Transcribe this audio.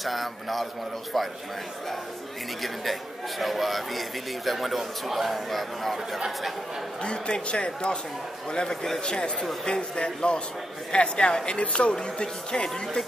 Time, Bernard is one of those fighters, man. Any given day. So if he leaves that window open too long, Bernard will definitely take it. Do you think Chad Dawson will ever get a chance to avenge that loss with Pascal? And if so, do you think he can? Do you think